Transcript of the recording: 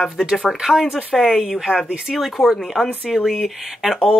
The different kinds of Fae, you have the Seelie Court and the Unseelie, and all